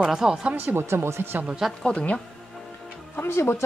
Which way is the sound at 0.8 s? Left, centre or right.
Right.